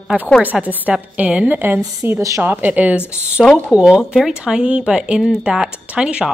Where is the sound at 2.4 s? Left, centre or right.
Right.